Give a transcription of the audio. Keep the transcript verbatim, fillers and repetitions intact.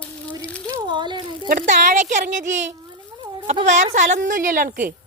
നുരുമ്പിയ ഓലയാണ്. ഇങ്ങോട്ട് താഴേക്ക് ഇറങ്ങിയ ജി. അപ്പൊ വേറെ സ്ഥലമൊന്നും ഇല്ലല്ലോ എനിക്ക്.